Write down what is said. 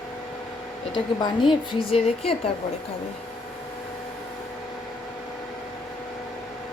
এটাকে বানিয়ে ফ্রিজে রেখে তারপরে খাবে।